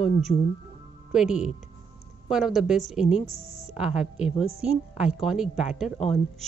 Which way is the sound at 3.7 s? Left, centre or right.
Centre.